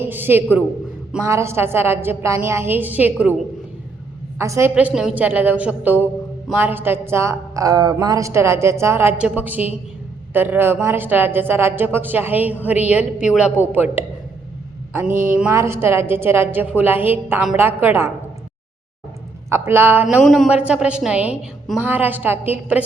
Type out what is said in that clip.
शेकरू. महाराष्ट्राचा राज्य प्राणी आहे शेकरू. असाही प्रश्न विचारला जाऊ शकतो, महाराष्ट्र राज्याचा राज्यपक्षी. तर महाराष्ट्र राज्याचा राज्यपक्षी आहे हरियल पिवळा पोपट आणि महाराष्ट्र राज्याचे राज्यफूल आहे तांबडा कडा. आपला 9 नंबरचा प्रश्न आहे, महाराष्ट्रातील.